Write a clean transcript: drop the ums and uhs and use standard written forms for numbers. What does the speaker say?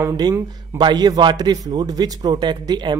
Surrounding by a watery fluid which protect the